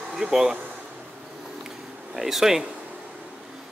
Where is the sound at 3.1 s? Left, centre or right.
Centre.